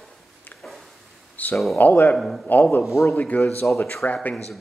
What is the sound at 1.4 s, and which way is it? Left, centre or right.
Speech, left.